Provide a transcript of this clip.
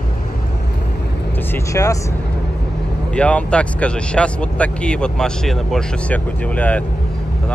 То сейчас, я вам так скажу, сейчас вот такие вот машины больше всех удивляют.